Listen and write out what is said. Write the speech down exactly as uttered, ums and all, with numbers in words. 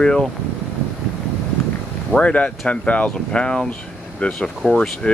Wheel, right at ten thousand pounds. This, of course,